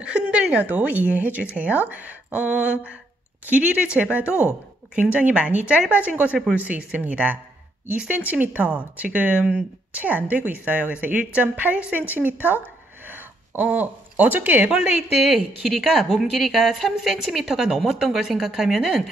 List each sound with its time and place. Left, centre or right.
0.0 s a woman's voice: centre
14.8 s a woman's voice: centre
15.2 s a woman's voice: centre